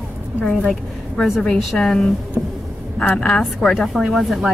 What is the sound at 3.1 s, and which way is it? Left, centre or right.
Speech, centre.